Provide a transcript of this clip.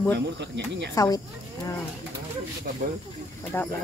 Sawit. Ha. Sedap lah.